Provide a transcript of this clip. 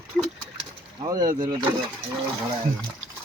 আমাদের ধরবে, দেখো, ধরা।